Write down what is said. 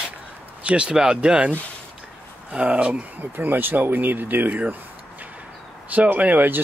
Just about done. We pretty much know what we need to do here. So anyway, just